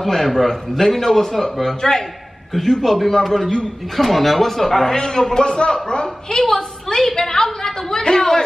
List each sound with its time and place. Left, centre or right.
0.0 s a man's voice: centre
1.8 s a woman's voice: centre
2.5 s a man's voice: centre